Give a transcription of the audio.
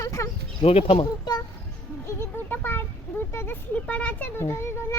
ওকে থামা। এই যে দুটো যে স্লিপার আছে, দুটো।